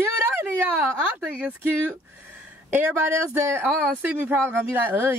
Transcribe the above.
Cute, ain't it, y'all? I think it's cute. Everybody else that see me probably gonna be like, oh,